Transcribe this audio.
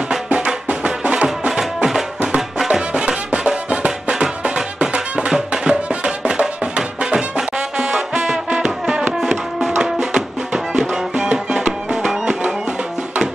(no speech)